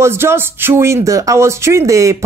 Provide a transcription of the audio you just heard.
Was just chewing the.